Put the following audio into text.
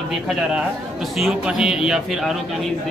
देखा जा रहा है तो सीओ कहें या फिर आरओ कहें।